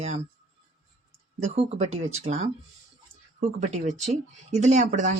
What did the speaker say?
இந்த ஹூக்கு பட்டி வச்சுக்கலாம். ஹூக்கு பட்டி வச்சு இதுலேயும் அப்படி தாங்க.